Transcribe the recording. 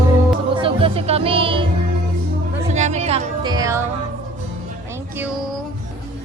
Busog kasi kami. Gusto namin cocktail. Thank you.